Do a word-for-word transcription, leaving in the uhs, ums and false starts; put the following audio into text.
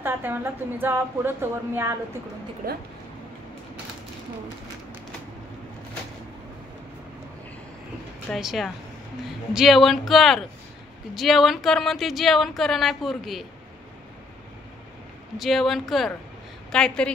तात्या म्हणला तुम्ही जावा पुढं, तवर मी आलो तिकडून तिकडं. तायशा जेवण कर, जेवण कर म्हणते, जेवण कर नाही पोरगी, जेवण कर काहीतरी.